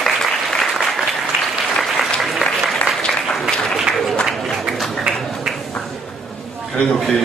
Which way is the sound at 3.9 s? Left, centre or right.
Centre.